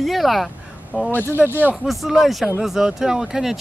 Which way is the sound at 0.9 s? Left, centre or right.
Left.